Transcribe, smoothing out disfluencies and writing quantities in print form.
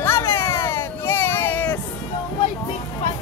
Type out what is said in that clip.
Love it! Yes!